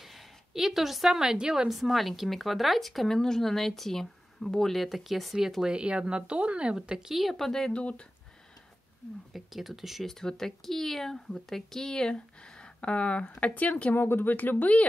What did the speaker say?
И то же самое делаем с маленькими квадратиками. Нужно найти более такие светлые и однотонные. Вот такие подойдут. Какие тут еще есть? Вот такие, вот такие. Оттенки могут быть любые.